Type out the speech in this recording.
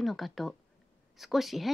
のかと少し変。